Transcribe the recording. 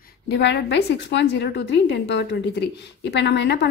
Divided by 6.023 10 power 23. இப்போ நம்ம என்ன